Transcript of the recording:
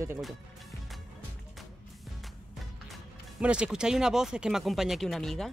Lo tengo yo. Bueno, si escucháis una voz es que me acompaña aquí una amiga.